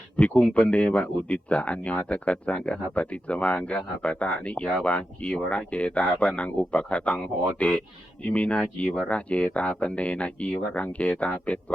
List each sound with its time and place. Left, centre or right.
0.2 s speech: left